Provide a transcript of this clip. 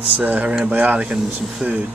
Her antibiotic and some food.